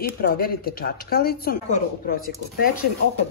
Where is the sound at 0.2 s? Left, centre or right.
Left.